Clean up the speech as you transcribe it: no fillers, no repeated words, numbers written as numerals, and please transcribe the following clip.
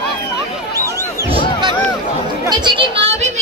बच्चे की माँ भी।